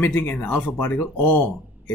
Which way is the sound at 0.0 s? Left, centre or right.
Left.